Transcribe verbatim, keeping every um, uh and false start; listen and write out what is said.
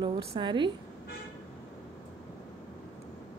Over saree.